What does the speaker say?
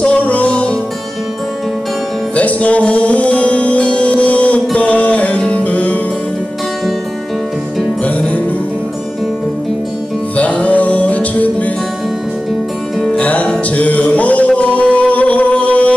Sorrow, there's no hope I am blue, but I know thou art with me, and tomorrow.